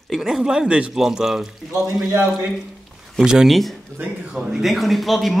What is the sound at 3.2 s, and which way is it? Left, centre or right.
Speech, centre.